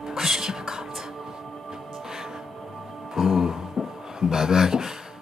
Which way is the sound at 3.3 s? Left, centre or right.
Centre.